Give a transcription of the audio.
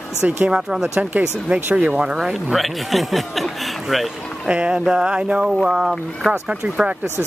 So you came out to run the 10K, so make sure you won it, right? Right. Right. And I know cross-country practice is